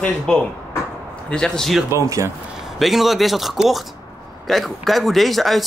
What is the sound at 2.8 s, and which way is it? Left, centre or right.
Speech, centre.